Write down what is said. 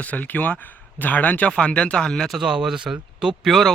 असेल किंवा झाडांच्या फांद्यांचा हलण्याचा जो आवाज असेल तो प्युअर.